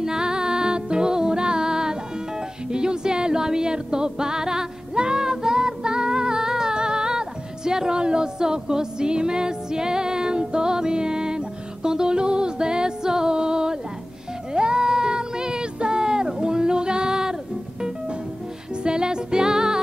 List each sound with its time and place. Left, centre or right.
0.0 s music: centre
14.5 s a sound: right
18.8 s music: right